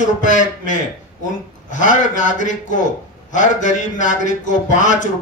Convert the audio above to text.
रुपए में उन हर नागरिक को, हर गरीब नागरिक को 5 रुपए।